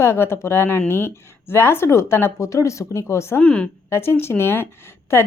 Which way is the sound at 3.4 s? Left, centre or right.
Centre.